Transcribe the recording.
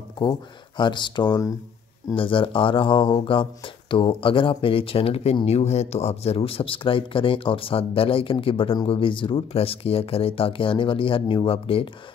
आपको हर स्टोन नज़र आ रहा होगा। तो अगर आप मेरे चैनल पे न्यू हैं तो आप ज़रूर सब्सक्राइब करें और साथ बेल आइकन के बटन को भी ज़रूर प्रेस किया करें ताकि आने वाली हर न्यू अपडेट।